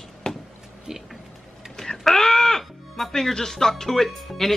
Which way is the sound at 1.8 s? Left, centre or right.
Centre.